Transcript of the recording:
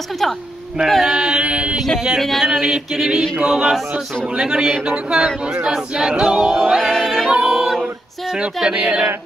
Ska vi ta? När gäddorna leker i vik och vass och solen går ner bakom Sjöbostass, ja då är det vår. Se upp där nere.